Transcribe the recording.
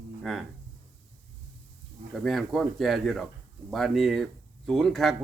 ก็แม่นความแจอยู่ดอกบาดนี้ศูนย์คัก